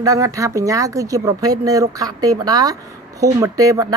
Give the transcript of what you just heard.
ដឹងថាបញ្ញាគឺជាប្រភេទនៃរុក្ខទេវតា ភូមិទេវតា។